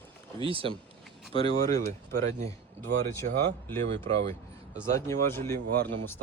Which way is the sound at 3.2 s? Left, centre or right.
Right.